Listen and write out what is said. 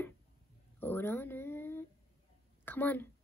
Hold on. Come on.